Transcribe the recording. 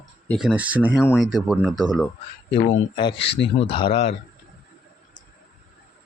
এখানে স্নেহময়ীতে পরিণত হলো এবং এক স্নেহধারার।